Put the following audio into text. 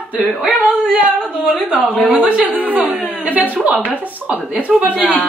du? Och jag var så jävla dåligt av det. Men då kändes det som, för jag tror aldrig att jag sa det. Jag tror bara att jag gick.